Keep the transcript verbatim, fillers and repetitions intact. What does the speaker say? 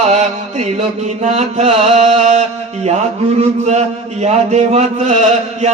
त्रिलोकीनाथ, या गुरुच, या देवाच, या.